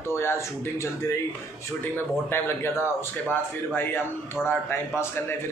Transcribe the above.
तो यार शूटिंग चलती रही, शूटिंग में बहुत टाइम लग गया था। उसके बाद फिर भाई हम थोड़ा टाइम पास करने फिर।